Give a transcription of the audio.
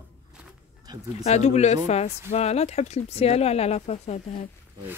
تحب تلبسها double face، voilà، تحب تلبسيها له على la façade هذا.